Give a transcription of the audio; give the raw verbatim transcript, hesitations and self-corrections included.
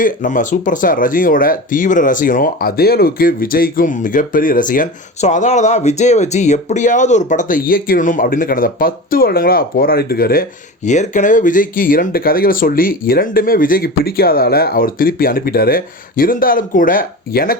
நம்ம super star ரஜினியோட தீவிர ரசிகனும் அதே அளவுக்கு விஜய்க்கும் மிகப்பெரிய ரசிகன். ஸோ அதனால தான் விஜயை வச்சு எப்படியாவது ஒரு படத்தை இயக்கிடணும் அப்படின்னு கடந்த பத்து வருடங்களாக போராடிட்டு இருக்காரு. ஏற்கனவே விஜய்க்கு இரண்டு கதைகள் சொல்லி இரண்டுமே விஜய்க்கு பிடிக்காதால அவர் திருப்பி அனுப்பிட்டாரு. இருந்தாலும் கூட எனக்கு.